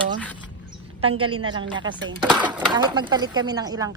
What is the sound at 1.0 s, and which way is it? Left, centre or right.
A woman's voice, centre.